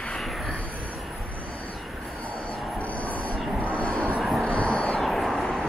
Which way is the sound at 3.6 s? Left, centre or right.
Left.